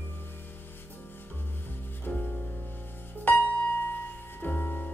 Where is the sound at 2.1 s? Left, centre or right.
Left.